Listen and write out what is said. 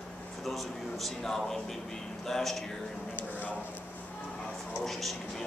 For those of you who have seen Alwayne Bigby last year and remember how ferocious he could be.